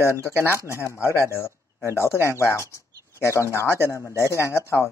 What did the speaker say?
Trên có cái nắp này ha, mở ra được, rồi đổ thức ăn vào. Gà còn nhỏ cho nên mình để thức ăn ít thôi.